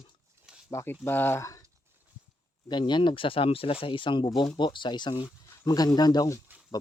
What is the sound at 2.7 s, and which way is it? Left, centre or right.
Speech, left.